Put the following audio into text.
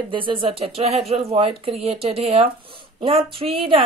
This is a tetrahedral void created here. Now three